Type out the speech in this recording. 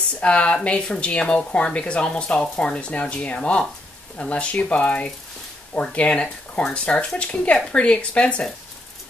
Made from GMO corn, because almost all corn is now GMO, unless you buy organic cornstarch, which can get pretty expensive.